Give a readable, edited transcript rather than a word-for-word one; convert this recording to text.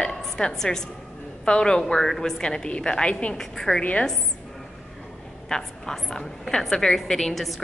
Spencer's photo word was going to be, but I think courteous, that's awesome. That's a very fitting description.